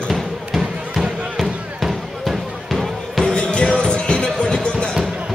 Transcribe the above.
Η δικαίωση είναι πολύ κοντά.